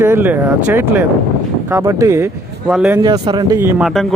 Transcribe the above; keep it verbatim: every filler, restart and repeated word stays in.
చేయలే చేయట్లేదు. కాబట్టి వాళ్ళు ఏం చేస్తారంటే ఈ మటన్.